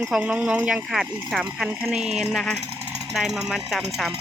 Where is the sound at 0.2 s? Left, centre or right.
Right; by 4.1 s centre.